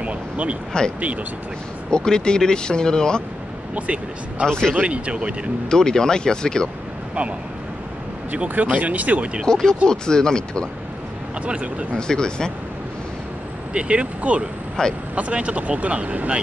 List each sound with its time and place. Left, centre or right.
0.0 s a sound: right
1.9 s speech: centre
3.7 s speech: right
4.5 s speech: centre
4.7 s speech: right
5.7 s speech: centre
8.3 s speech: right
9.5 s speech: centre
11.4 s speech: right
11.9 s speech: centre
13.7 s speech: right
14.8 s speech: centre
15.1 s speech: right